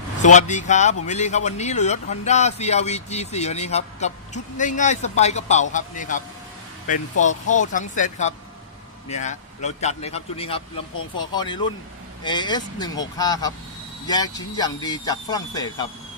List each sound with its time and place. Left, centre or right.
0.3 s a man's voice: centre